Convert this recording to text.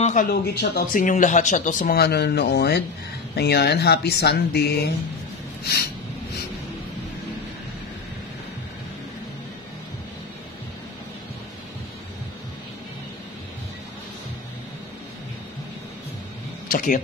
Mga kalugit, shout out sa inyong lahat, shout out sa mga nanonood. Ayan, happy Sunday. Sakit.